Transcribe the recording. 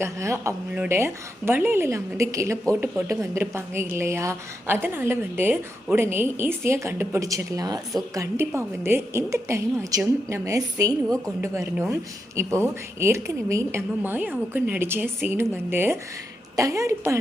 அவங்களோட வளையலெல்லாம் வந்து கீழே போட்டு போட்டு வந்திருப்பாங்க இல்லையா? அதனால் வந்து உடனே ஈஸியாக கண்டுபிடிச்சிடலாம். ஸோ கண்டிப்பாக வந்து இந்த டைம் ஆச்சும் நம்ம சீனுவை கொண்டு வரணும். இப்போது ஏற்கனவே நம்ம மாயாவுக்கு நடித்த சீனு வந்து தயாரிப்பாளர்.